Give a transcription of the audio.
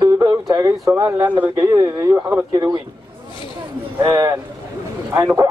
Dibada u taagay Somaliland nabadgelyadeeda iyo waxqabadkeeda weyn aynu ku.